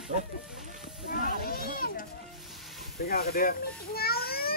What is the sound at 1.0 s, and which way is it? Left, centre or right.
Children playing, left.